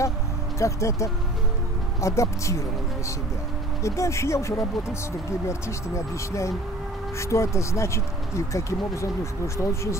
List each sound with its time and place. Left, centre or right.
0.6 s speech: left
3.8 s speech: left